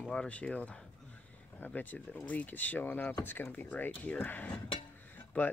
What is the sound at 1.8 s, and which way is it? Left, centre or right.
Speech, left.